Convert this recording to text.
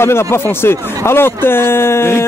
Babenga pas français. Alors.